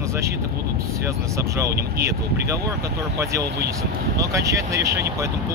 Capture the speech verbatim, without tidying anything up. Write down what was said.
Защиты будут связаны с обжалованием и этого приговора, который по делу вынесен, но окончательное решение по этому поводу.